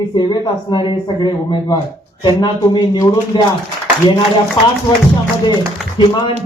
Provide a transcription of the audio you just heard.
सेवेत असणारे सगळे उमेदवार, त्यांना तुम्ही निवडून द्या. येणाऱ्या 5 वर्षामध्ये किमान.